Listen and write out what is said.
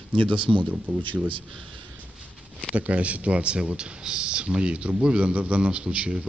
Недосмотру получилась такая ситуация вот с моей трубой в данном случае.